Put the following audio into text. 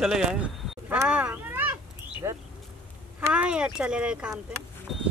चले गए? हाँ हाँ यार, चले गए काम पे।